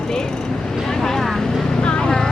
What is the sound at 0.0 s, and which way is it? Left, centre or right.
Vehicle, centre.